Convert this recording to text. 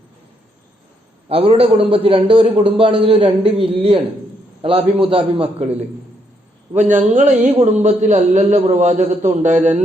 അവരുടെ കുടുംബത്തിൽ ഒരു കുടുംബമാണെങ്കിലും രണ്ട് വില്ലിയാണ് എളാപ്പി മൂത്താപ്പി മക്കളിൽ. അപ്പം ഞങ്ങൾ ഈ കുടുംബത്തിലല്ലല്ലോ പ്രവാചകത്വം ഉണ്ടായത്.